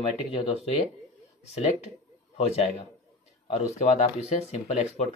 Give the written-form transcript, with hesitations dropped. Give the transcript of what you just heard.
Automatic जो है दोस्तों ये सिलेक्ट हो जाएगा। और उसके बाद आप इसे सिंपल एक्सपोर्ट।